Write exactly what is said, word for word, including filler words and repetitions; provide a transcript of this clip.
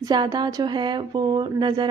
ज़्यादा जो है वो नज़र।